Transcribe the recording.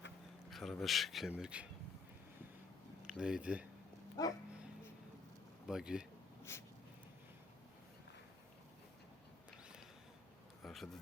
Karabaş kemik. Lady. Buggy. Arkada.